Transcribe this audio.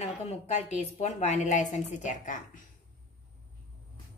നമുക്ക് 3/4 teaspoon vanilla essence ചേർക്കാം.